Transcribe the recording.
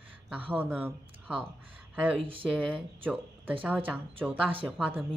然后呢，好，还有一些等一下会讲九大显化的秘。